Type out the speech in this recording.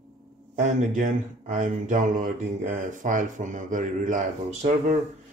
And again, I'm downloading a file from a very reliable server.